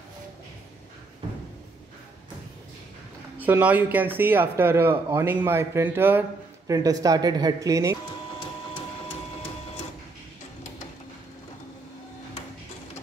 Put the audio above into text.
So now you can see after owning my printer, printer started head cleaning.